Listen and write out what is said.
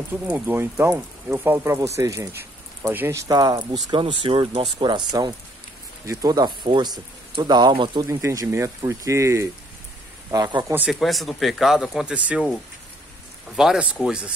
Tudo mudou. Então, eu falo para vocês, gente, a gente tá buscando o Senhor do nosso coração, de toda a força, toda a alma, todo o entendimento, porque com a consequência do pecado aconteceu várias coisas.